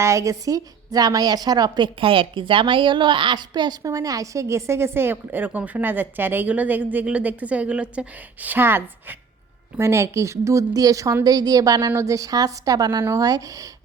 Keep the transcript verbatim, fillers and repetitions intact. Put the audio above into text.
গেছি জামাই আসার অপেক্ষায় আর কি। জামাই হলো আসবে আসবে মানে আসে গেছে গেছে এরকম শোনা যাচ্ছে। আর এইগুলো যেগুলো দেখতেছে এগুলো হচ্ছে সাজ, মানে আর কি দুধ দিয়ে সন্দেশ দিয়ে বানানো যে সাজটা বানানো হয়।